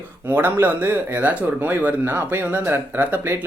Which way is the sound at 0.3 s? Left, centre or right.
Right.